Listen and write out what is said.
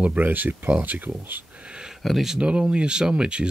Abrasive particles. And it's not only your sandwiches.